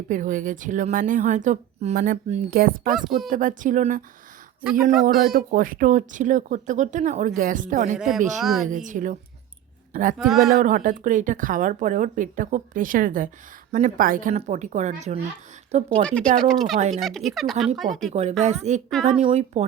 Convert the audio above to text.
টাইপের হয়ে গেছিলো, মানে হয়তো মানে গ্যাস পাস করতে পারছিল না, এই জন্য ওর হয়তো কষ্ট হচ্ছিলো করতে করতে না ওর গ্যাসটা অনেকটা বেশি হয়ে গেছিলো। রাত্রিবেলা ওর হঠাৎ করে এটা খাওয়ার পরে ওর পেটটা খুব প্রেশার দেয়, মানে পায়খানা পটি করার জন্য। তো পটিটা আর ওর হয় না, একটুখানি পটি করে, ব্যাস একটুখানি ওই।